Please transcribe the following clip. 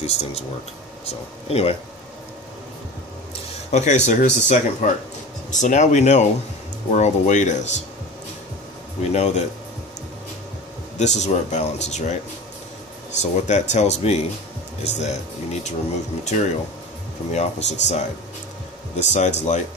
These things work. So anyway. Okay, so here's the second part. So now we know where all the weight is. We know that this is where it balances, right? So what that tells me is that you need to remove material from the opposite side. This side's light,